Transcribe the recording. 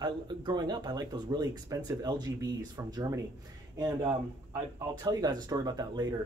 Growing up, I liked those really expensive LGBs from Germany. And I'll tell you guys a story about that later.